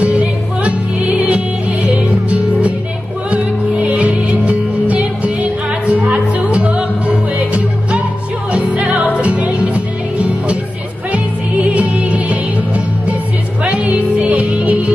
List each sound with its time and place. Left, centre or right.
0.0 s music: right